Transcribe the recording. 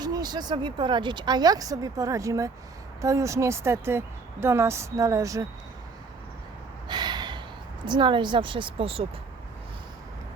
Najważniejsze sobie poradzić, a jak sobie poradzimy, to już niestety do nas należy znaleźć zawsze sposób.